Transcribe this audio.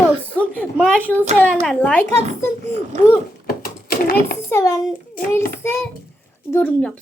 Olsun. Marshall'ı sevenler like atsın. Bu Rex'i sevenler ise yorum yapsın.